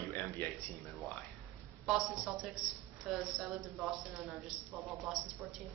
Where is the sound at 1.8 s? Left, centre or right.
Centre.